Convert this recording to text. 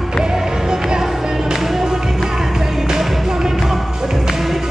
Yeah, I'm the best, and I'm good with the cat. And you know we coming home with the Stanley.